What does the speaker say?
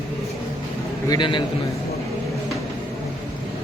వీడియోని వెళ్తున్నా.